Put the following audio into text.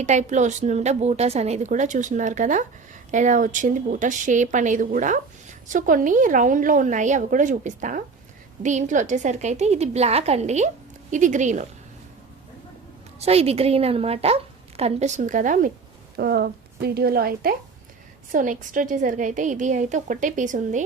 ఈ టైప్లో వస్తుందన్నమాట. బూటాస్ అనేది కూడా చూస్తున్నారు కదా ఎలా వచ్చింది బూటా షేప్ అనేది కూడా. సో కొన్ని రౌండ్లో ఉన్నాయి, అవి కూడా చూపిస్తా. దీంట్లో వచ్చేసరికి అయితే ఇది బ్లాక్ అండి, ఇది గ్రీన్. సో ఇది గ్రీన్ అనమాట, కనిపిస్తుంది కదా మీకు వీడియోలో అయితే. సో నెక్స్ట్ వచ్చేసరికి అయితే ఇది అయితే ఒకటే పీస్ ఉంది.